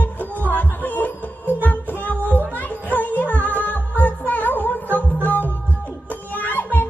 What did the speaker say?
หัวคิดนำแถวเธออย่ามาแซวส่งส่ง อยากเป็น